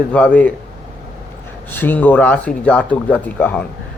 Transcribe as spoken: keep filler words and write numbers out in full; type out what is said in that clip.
ভাবে সিংহ রাশির জাতক জাতিকা হন।